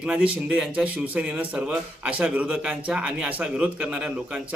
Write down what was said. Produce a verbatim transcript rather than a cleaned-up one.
एकनाथजी शिंदे यांच्या शिवसेनेनं सर्व अशा विरोधकांच्या आणि असा विरोध करणाऱ्या लोकांच्या.